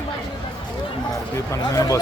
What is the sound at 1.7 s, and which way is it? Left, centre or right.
Speech, left.